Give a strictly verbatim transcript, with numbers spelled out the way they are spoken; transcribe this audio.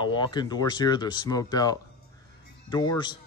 Walk-in doors here, they're smoked out doors.